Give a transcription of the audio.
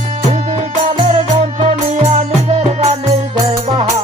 ডিজিটালের যন্ত্র নিয়া নিজের গানেই দেয়।